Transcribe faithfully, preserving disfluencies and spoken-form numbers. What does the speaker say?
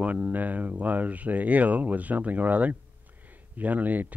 uh, was uh, ill with something or other, generally.